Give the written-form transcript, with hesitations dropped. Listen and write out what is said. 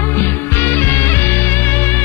(no speech)